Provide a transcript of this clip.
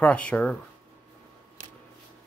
Crusher.